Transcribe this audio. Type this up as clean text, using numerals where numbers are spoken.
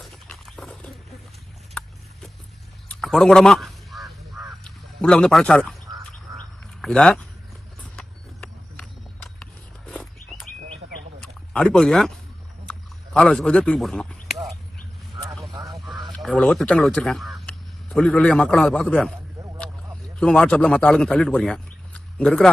குடம் குடமா உள்ள வந்து பழச்சாறு. இதை அடிப்பகுதியை காலை வச்சு பகுதியை தூக்கி போட்டணும். எவ்வளவோ திட்டங்கள் வச்சிருக்கேன். சொல்லி சொல்லி என் மக்களும் அதை பார்த்துட்டு சும்மா வாட்ஸ்அப்பில் மற்ற ஆளுங்க தள்ளிட்டு போறீங்க. இங்கே இருக்கிற.